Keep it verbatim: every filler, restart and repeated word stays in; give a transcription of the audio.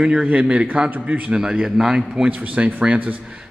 Junior, he had made a contribution tonight. He had nine points for Saint Francis.